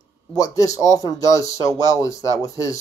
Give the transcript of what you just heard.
What this author does so well is that with his